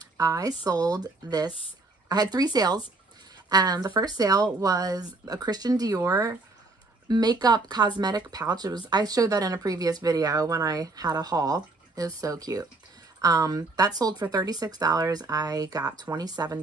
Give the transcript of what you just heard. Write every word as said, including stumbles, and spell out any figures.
I sold this. I had three sales, and the first sale was a Christian Dior makeup cosmetic pouch. It was, I showed that in a previous video when I had a haul. It was so cute. Um, that sold for thirty-six dollars. I got twenty-seven.